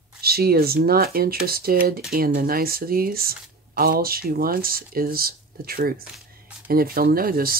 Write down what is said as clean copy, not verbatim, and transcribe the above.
She is not interested in the niceties. All she wants is the truth. And if you'll notice,